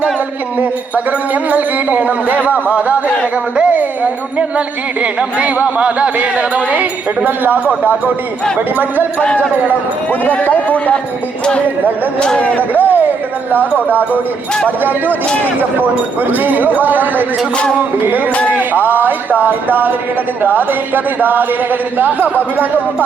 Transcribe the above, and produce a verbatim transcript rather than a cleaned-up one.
ഞങ്ങൾക്കിന്ന് സകരുണ്യം നൽകിയിടേണം ദേവ മാതാവേനകമൃതേ. കാരുണ്യം നൽകിയിടേണം ദൈവ മാതാവേ. എടുനല്ല കോട്ടാകോടി വെടിമഞ്ചൽ പഞ്ചമേളം കുതിരക്കൽ കൂട്ട പിടിച്ച് നല്ല കോടാകോടി പടിഞ്ഞാറ്റു ദീപിച്ചപ്പോൾ കുരിശിനു ഫലം വെച്ചു കുമ്പിടുന്നു. ആയി തായ് താതിരിടതിൻ രാധൈക്കതിൻ താതിരകതിൻ വിളങ്ങും.